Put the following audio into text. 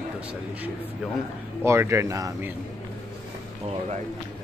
Dito sa Le Chef yung order namin. Alright.